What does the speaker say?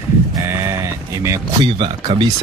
Imekwiva kabisa.